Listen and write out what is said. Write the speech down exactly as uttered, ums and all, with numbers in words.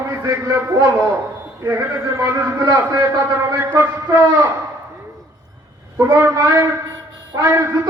তুমি যেগুলো বলো, এখানে যে মানুষগুলো আছে তাদের অনেক কষ্ট। তোমার মায়ের পায়ের জুতো।